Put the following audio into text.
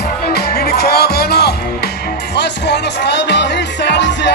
Mine kære venner, Fresco han har skrevet noget helt særligt til jer.